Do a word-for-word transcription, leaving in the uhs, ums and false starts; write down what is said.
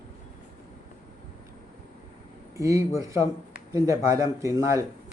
ഈ വൃക്ഷത്തിന്റെ ഫലം തിന്നാൽ.